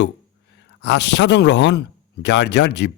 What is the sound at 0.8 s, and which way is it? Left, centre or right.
Speech, left.